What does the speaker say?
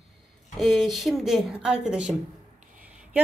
Şimdi arkadaşım.